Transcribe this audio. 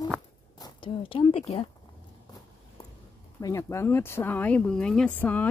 Tuh cantik ya. Banyak banget say bunganya say.